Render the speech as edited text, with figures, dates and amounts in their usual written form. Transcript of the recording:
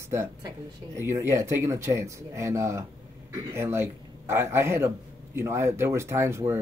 Step. Taking a chance. You know, yeah, taking a chance. Yeah. And like I had a, you know, there was times where.